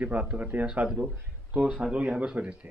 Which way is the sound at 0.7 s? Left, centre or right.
Right.